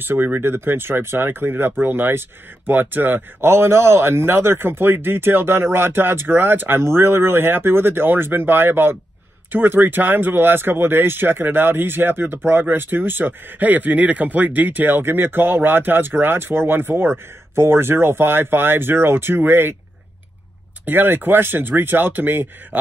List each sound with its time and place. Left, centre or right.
0.0 s speech: right
20.8 s speech: right